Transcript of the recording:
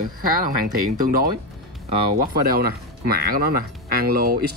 Khá là hoàn thiện tương đối. Wharfedale nè, mã của nó nè, Anglo.